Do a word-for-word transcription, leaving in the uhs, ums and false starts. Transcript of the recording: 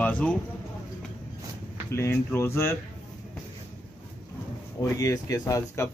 बाजू, plane trouser और ये इसके साथ इसका।